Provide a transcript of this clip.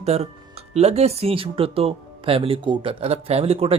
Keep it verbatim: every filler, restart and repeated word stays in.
तर लगेच scene shift होतो फॅमिली कोर्टात. आता फॅमिली कोर्टात.